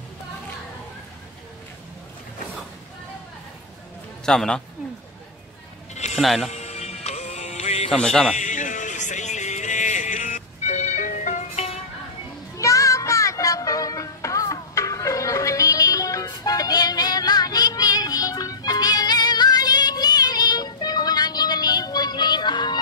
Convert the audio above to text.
စမယ်နော်။ ခဏလေးနော်။ စမယ် စမယ်။